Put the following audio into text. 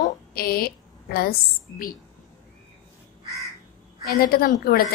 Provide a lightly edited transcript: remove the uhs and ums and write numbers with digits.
A plus B. എന്നിട്ട് നമുക്കിവിടുത്തെ